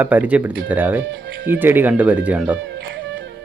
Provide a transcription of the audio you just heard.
പരിചയപ്പെടുത്തി തരാവേ. ഈ ചെടി കണ്ട് പരിചയമുണ്ടോ?